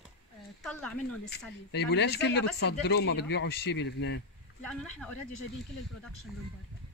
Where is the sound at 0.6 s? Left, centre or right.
Centre.